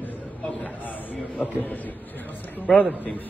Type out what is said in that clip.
Okay. Brother.